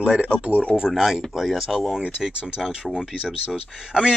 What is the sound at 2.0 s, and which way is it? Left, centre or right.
Speech, right.